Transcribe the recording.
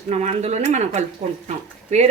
అందులోనే మనం కలుపుకుంటున్నాం. వేరే.